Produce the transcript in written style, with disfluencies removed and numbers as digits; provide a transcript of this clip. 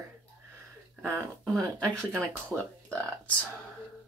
I'm actually going to clip that.